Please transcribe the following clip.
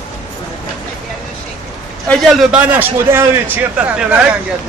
Egyenlő bánásmód elvét sértettél meg.